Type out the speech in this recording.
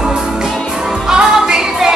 I'll be there.